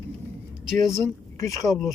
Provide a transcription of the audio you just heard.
Cihazın güç kablosu.